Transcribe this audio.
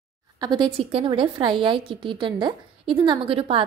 അപ്പോൾ ഇതേ ചിക്കൻ ഇവിടെ ഫ്രൈ ആയി കിട്ടിയിട്ടുണ്ട്. ഇത് നമുക്കൊരു